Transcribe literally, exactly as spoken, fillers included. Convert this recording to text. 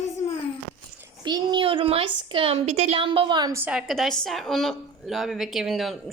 Ne zaman? Bilmiyorum aşkım. Bir de lamba varmış arkadaşlar. Onu La bebek evinde unutmuş.